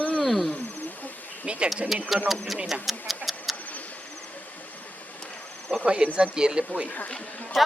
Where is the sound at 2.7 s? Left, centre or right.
Centre.